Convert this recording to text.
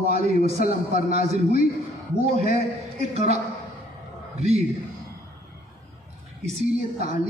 अलैहि वसल्लम पर नाजिल हुई, वो है इक़रा, रीड। इसीलिए तालीम।